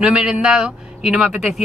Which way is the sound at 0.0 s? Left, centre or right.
Centre.